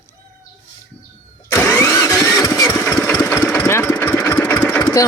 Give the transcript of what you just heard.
นะ